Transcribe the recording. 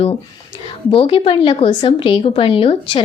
భోగి పండ్ల కోసం రేగు పండ్లు,